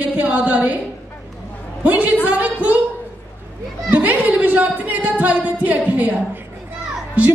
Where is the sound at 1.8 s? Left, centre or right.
Right.